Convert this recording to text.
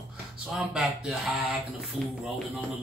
So I'm back there high, acting the fool, rolling on the